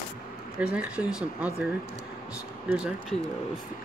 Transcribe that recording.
There's actually some other. There's actually a